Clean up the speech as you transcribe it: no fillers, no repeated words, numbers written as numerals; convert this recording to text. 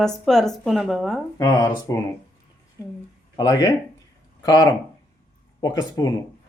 పసుపు అర స్పూనా బావా? అర స్పూను. అలాగే కారం 1 స్పూను.